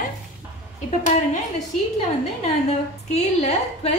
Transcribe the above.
இப்போ பாருங்க, இந்த ஷீட்ல வந்து நான் இந்த ஸ்கேலில் 12.